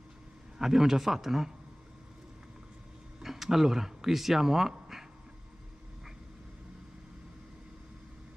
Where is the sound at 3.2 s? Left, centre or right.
Centre.